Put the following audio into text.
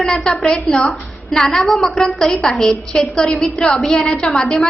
करण्याचा प्रयत्न नाना व मकरंद करीत आहेत. शेतकरी मित्र अभियानाच्या माध्यमातून.